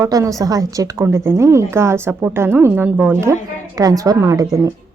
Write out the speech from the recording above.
ಸಪೋಟನೂ ಸಹ ಹೆಚ್ಚಿಟ್ಕೊಂಡಿದ್ದೀನಿ. ಈಗ ಸಪೋಟನು ಇನ್ನೊಂದು ಬೌಲ್ಗೆ ಟ್ರಾನ್ಸ್ಫರ್ ಮಾಡಿದ್ದೀನಿ.